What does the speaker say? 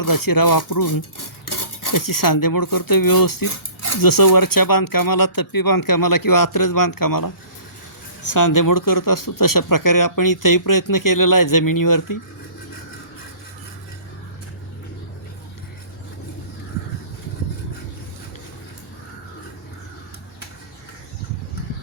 अर्धा चिरा वापरून त्याची सांधेमोड करतो व्यवस्थित. जसं वरच्या बांधकामाला, तप्पी बांधकामाला किंवा आत्रज बांधकामाला सांधेमोड करत असतो, तशा प्रकारे आपण इथंही प्रयत्न केलेला आहे जमिनीवरती.